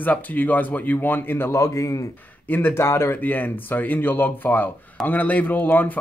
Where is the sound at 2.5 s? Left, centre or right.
Left.